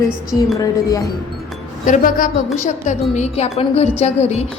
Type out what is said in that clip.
ड्रेसची एम्ब्रॉयडरी आहे. तर बघा, बघू शकता तुम्ही की आपण घरच्या घरी.